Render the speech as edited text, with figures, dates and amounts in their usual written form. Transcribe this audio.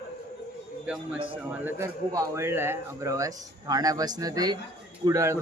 एकदम मस्त. मला तर खूप आवडला आहे हा प्रवास ठाण्यापासून ते कुडाळ.